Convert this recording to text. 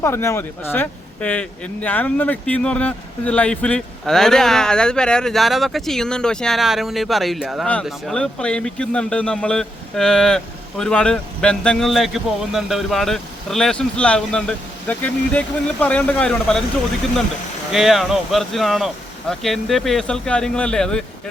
പറഞ്ഞാൽ മതി. പക്ഷെ ഞാനെന്ന വ്യക്തി എന്ന് പറഞ്ഞ ലൈഫിൽ അതായത് പെരേര ഞാനതൊക്കെ ചെയ്യുന്നുണ്ട്, പക്ഷെ ഞാൻ ആരെ മുന്നിൽ പറയില്ല. അതാണ് ഉദ്ദേശിച്ചത്. നമ്മൾ പ്രേമിക്കുന്നുണ്ട്, നമ്മൾ ഒരുപാട് ബന്ധങ്ങളിലേക്ക് പോകുന്നുണ്ട്, ഒരുപാട് റിലേഷൻസിലാകുന്നുണ്ട്. ഇതൊക്കെ മീഡിയക്ക് മുന്നിൽ പറയേണ്ട കാര്യമാണ്. പലരും ചോദിക്കുന്നുണ്ട്, ഗേ ആണോ വെർജിൻ ആണോ? അതൊക്കെ എന്റെ പേഴ്സണൽ കാര്യങ്ങളല്ലേ അത്.